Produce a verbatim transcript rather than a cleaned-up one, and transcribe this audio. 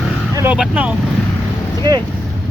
Ay, lobat na oh. Sige.